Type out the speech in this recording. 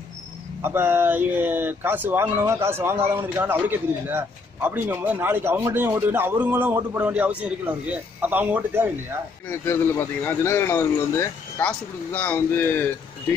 அப்போ காசு வாங்கினவங்க காசு வாங்காதவங்க இருக்காங்கன்னு அவருக்கே தெரியல. அப்படிங்கும்போது நாளைக்கு அவங்கள்ட்டையும் ஓட்டு வேணும், அவங்களும் ஓட்டு போட வேண்டிய அவசியம் இருக்குல்ல அவருக்கு. அப்போ அவங்க ஓட்டு தேவையில்லையா? தேர்தலில் பார்த்தீங்கன்னா தினகரன் அவர்கள் வந்து காசு கொடுத்து தான் வந்து.